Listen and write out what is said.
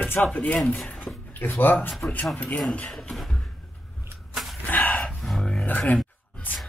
It's up at the end. It's what? It's bricked up at the end. Oh, yeah. Look at them cunts.